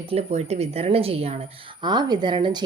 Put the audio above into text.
വീട്ടിൽ പോയിട്ട് വിതരണം ചെയ്യുകയാണ്. ആ വിതരണം.